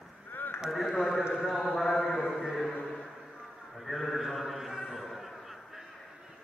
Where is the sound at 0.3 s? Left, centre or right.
Left.